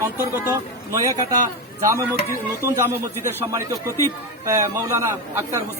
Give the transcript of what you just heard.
অন্তর্গত নয়াকাটা জামে মসজিদ, নতুন জামে মসজিদের সম্মানিত খতিব মাওলানা আক্তার হোসেন।